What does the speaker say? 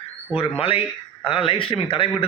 ஒரு மழை, அதனால் லைவ் ஸ்ட்ரீமிங் தடைபட்டு.